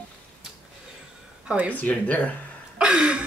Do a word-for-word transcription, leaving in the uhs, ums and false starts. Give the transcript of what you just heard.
How are you? It's getting there.